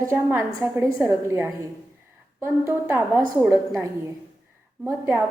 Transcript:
माणसाकडे सरकली आहे, पण तो ताबा सोडत नाहीये. मग त्या.